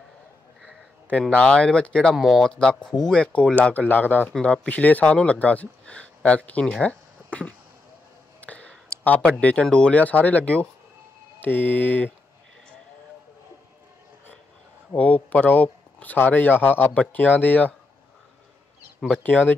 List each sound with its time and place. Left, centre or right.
1.3 s speech: centre
2.1 s speech: centre
2.4 s speech: centre
4.3 s speech: centre
4.6 s speech: left
8.4 s clicking: centre
9.2 s speech: centre
15.0 s speech: centre
19.0 s speech: centre